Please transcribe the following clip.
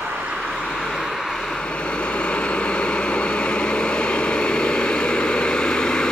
(no speech)